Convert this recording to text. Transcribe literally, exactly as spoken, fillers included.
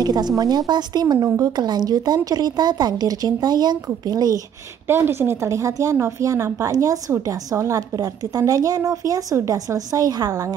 Kita semuanya pasti menunggu kelanjutan cerita Takdir Cinta Yang Kupilih. Dan di sini terlihat ya Novia nampaknya sudah sholat, berarti tandanya Novia sudah selesai halangan.